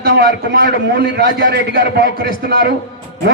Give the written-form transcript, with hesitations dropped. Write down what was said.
వారి కుమారుడు మూలి రాజారెడ్డి గారు బహుకరిస్తున్నారు.